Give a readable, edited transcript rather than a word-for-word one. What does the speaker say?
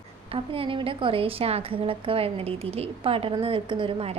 അപ്പോൾ ഞാനിവിടെ കുറേ ശാഖകളൊക്കെ വരുന്ന രീതിയിൽ പടർന്ന് നിൽക്കുന്നൊരു മരം.